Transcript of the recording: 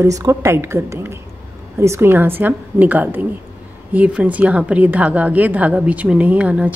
और इसको टाइट कर देंगे और इसको यहाँ से हम निकाल देंगे। ये फ्रेंड्स यहाँ पर ये धागा आ गया, धागा बीच में नहीं आना।